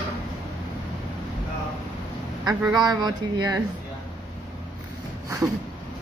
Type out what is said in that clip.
I forgot about TTS.